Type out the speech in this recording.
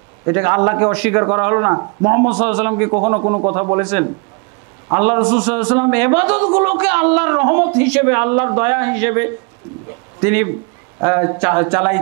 এটাকে আল্লাহকে অস্বীকার করা হলো না? মুহাম্মদ সাল্লাল্লাহু আলাইহি সাল্লামকে কখনো কোনো কথা বলেছেন? আল্লাহ রসুল সাল্লাল্লাহু আলাইহি সাল্লাম এবাদতগুলোকে আল্লাহর রহমত হিসেবে, আল্লাহর দয়া হিসেবে তিনি চালাই।